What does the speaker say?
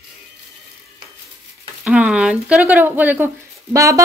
हाँ करो करो, वो देखो बाबा।